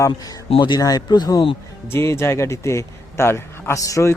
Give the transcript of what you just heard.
মদিনায় প্রথম যে জায়গাটিতে তার আশ্রয়।